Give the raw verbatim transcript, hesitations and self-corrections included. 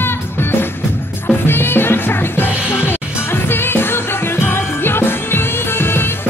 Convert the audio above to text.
I see you trying to get to me. I see you begging on your knees.